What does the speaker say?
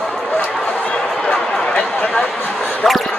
And tonight, starting.